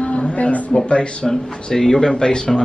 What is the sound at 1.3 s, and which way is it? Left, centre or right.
A man's voice, centre.